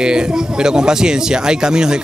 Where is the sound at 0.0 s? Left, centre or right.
Centre.